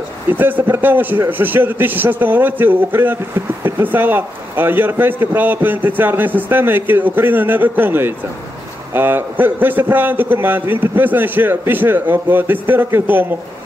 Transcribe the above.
І це все при тому, що ще у 2006 році Україна підписала європейське правила пенітенціарної системи, які Україною не виконуються. Хоч це правильний документ, він підписаний ще більше 10 років тому.